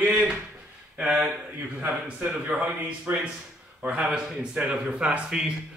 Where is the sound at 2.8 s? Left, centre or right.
Right.